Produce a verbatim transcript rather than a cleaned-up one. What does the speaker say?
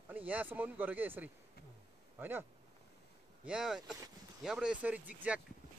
अनि यहाँसम्म पनि गरेँ क्या यसरी, होइन? यहाँ यहाँबाट यसरी जिगज्याग।